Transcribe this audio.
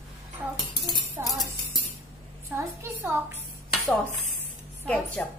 Sauce, sauce, sauce की socks? Sauce, ketchup.